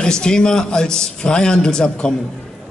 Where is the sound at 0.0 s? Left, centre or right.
Centre.